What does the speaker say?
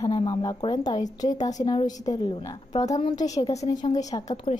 থানায় মামলা করেন তার স্ত্রী তাহসিনা রশিদের লুনা। প্রধানমন্ত্রী শেখ হাসিনার সঙ্গে সাক্ষাৎ করে।